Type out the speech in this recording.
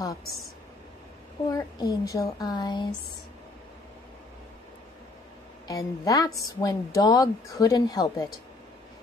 Pops or angel eyes. And that's when Dog couldn't help it.